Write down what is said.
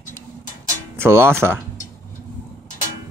Thalatha.